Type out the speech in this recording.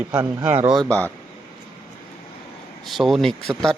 4,500 บาท โซนิกสตั๊ด